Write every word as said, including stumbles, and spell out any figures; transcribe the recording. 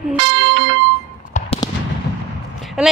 And